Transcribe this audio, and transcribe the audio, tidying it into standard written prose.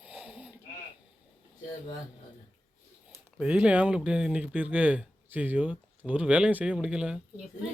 சரி. வெயில் ஏமல இப்படி இன்னைக்கு இப்படி இருக்கு? ஐயோ, ஒரு வேலையும் செய்ய முடியல. எப்படி?